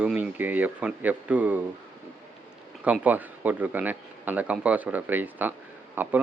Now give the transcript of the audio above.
ஜூமிங்க்கு F1 F2 compass போட்டிருக்கேனே, அந்த கம்பாஸோட price தான். அப்புறம்.